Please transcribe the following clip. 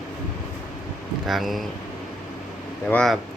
ทาง แต่ว่า